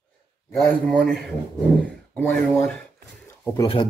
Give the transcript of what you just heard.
Guys, good morning. Good morning, everyone. Hope you all had.